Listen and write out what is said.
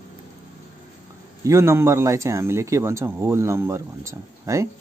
यो नम्बरलाई चाहिँ हामीले के भन्छौँ? होल नम्बर भन्छौँ है।